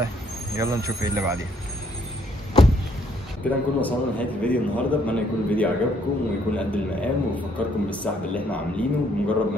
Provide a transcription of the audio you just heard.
يلا نشوف إيه اللي بعديها. كده نكون وصلنا لنهاية الفيديو النهارده. أتمنى يكون الفيديو عجبكم ويكون قد المقام، وبفكركم بالسحب اللي إحنا عاملينه. بمجرد ما